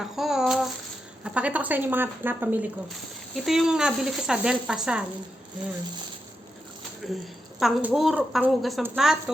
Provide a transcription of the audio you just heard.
Ako. Papakita ko sa inyo mga napamili ko. Ito yung nabili ko sa Del Pasan. Ayan. Panghugas ng plato.